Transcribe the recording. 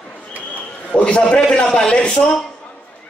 Ότι θα πρέπει να παλέψω.